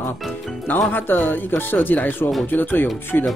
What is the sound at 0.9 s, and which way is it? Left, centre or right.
Speech, left.